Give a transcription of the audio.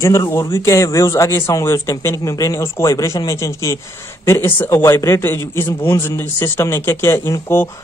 General overview क्या है, waves आ गई, sound waves tympanic membrane ने उसको वाइब्रेशन में चेंज की, फिर इस वाइब्रेट इस बोन्स सिस्टम ने क्या किया, इनको।